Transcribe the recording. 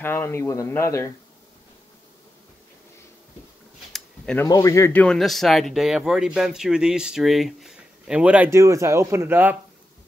Colony with another. And I'm over here doing this side today. I've already been through these three. And what I do is I open it up.